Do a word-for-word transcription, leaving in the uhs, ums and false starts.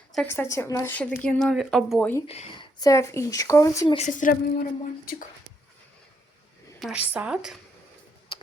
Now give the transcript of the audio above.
Це, кстати, у нас ще такі нові обої. Це в іншій комнаті. Ми, кстати, робимо ремонтик. Наш сад.